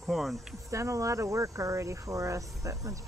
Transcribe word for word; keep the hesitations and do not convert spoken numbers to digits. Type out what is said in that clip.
Corn. It's done a lot of work already for us. That one's